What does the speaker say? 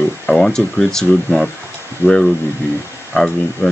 I want to create roadmap where road will be having.